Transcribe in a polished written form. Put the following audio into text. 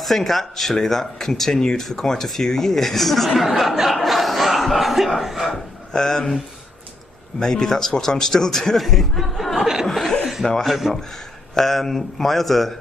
Think actually that continued for quite a few years. Maybe that's what I'm still doing. No, I hope not. My other